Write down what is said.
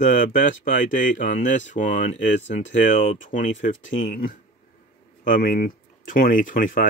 The best by date on this one is until 2015. I mean, 2025.